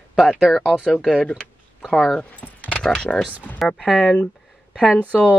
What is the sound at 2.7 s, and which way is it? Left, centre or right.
Speech, centre.